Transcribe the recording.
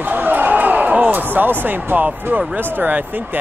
Oh, South St. Paul threw a wrister. I think that.